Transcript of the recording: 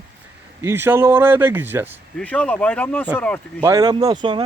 İnşallah oraya da gideceğiz. İnşallah bayramdan sonra artık inşallah. Bayramdan sonra.